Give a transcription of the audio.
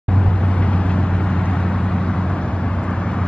(no speech)